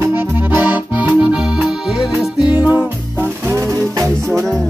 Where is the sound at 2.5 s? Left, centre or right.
Centre.